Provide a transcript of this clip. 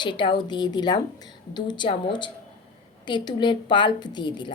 সেটাও দিয়ে দিলাম। 2 চামচ তেঁতুলের পাল্প দিয়ে দিলাম।